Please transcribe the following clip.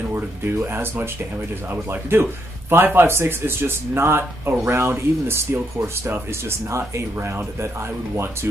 In order to do as much damage as I would like to do. 5.56 is just not a round, even the steel core stuff is just not a round that I would want to